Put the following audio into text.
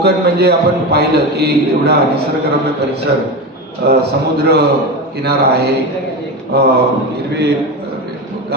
कोकण म्हणजे आपण पाहिलं की एवढा निसर्गरम्य परिसर, समुद्र किनारा आहे, हिरवे.